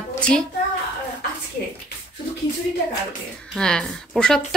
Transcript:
আজকে শুধু খিচুড়িটা কালকে। হ্যাঁ, প্রসাদটা।